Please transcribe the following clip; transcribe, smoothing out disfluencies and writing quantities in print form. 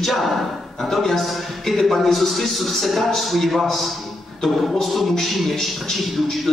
Widzialne. Natomiast kiedy Pan Jezus Chrystus chce dać swoje łaski, to po prostu musi mieć tych ludzi do